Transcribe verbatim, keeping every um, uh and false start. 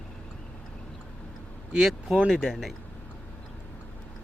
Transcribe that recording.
এক ফোনই দেয় নাই।